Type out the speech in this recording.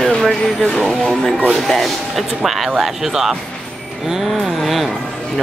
I'm ready to go home and go to bed. I took my eyelashes off.